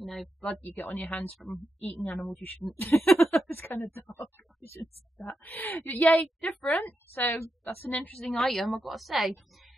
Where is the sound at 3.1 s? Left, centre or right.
Left.